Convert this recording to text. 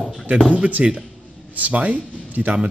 Der Bube zählt 2, die Dame